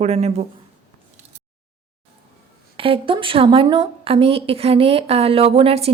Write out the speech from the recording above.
করে নেব। একদম সামান্য আমি এখানে লবণ আর চিনি।